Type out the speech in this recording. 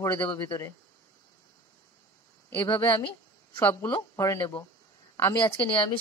ভরে দেবো ভিতরে। এভাবে আমি সবগুলো ভরে নেব। আমি আজকে নিরামিষ।